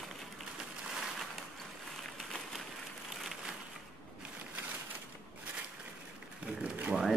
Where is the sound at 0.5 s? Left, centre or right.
Centre.